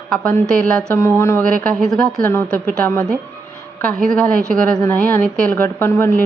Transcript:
आपण तेलाचं मोहन वगैरे काहीच घातलं नव्हतं पिठामध्ये, काहीच घालायची गरज नाही आणि तेलकट पण बनली.